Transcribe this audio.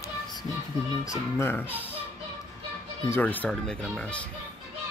See if he can make some mess. He's already started making a mess.